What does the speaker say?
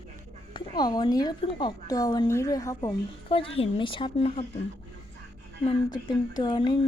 เพิ่งออกวันนี้แล้วเพิ่งออกตัววันนี้ด้วยครับผม ก็จะเห็นไม่ชัดนะครับผม มันจะเป็นตัว